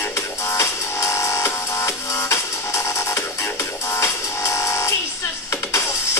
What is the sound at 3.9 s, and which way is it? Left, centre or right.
Music, left.